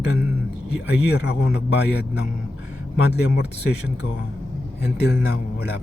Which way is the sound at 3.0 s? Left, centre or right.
Left.